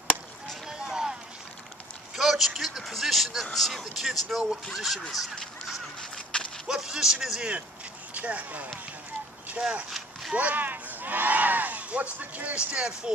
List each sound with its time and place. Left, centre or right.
0.7 s vehicle: centre
2.1 s a sound: centre
3.5 s speech: centre
5.9 s a sound: centre
6.7 s a man's voice: centre
8.1 s speech: right
9.8 s a sound: centre
10.3 s speech: right
12.5 s speech: right